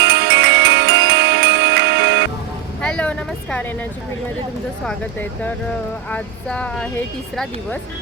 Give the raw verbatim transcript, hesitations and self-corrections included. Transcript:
Hello, नमस्कार. Energy क्वीनमध्ये तुमचं स्वागत आहे. तर अ, आजचा आहे तिसरा दिवस.